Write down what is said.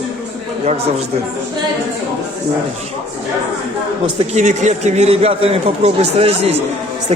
Як завжди. Ну, с такими крепкими ребятами попробуй сразись. С